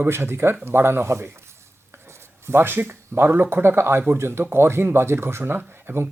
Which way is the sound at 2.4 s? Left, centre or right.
Right.